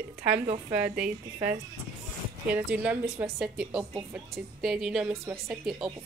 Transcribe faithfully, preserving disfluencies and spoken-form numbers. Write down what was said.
Time the third day, the first. Yeah, do not miss my second open for today. Do not miss my second open.